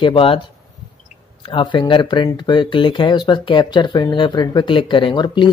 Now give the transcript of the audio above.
के बाद आप फिंगरप्रिंट पे क्लिक है, उस पर कैप्चर फिंगरप्रिंट पे क्लिक करेंगे और प्लीज़।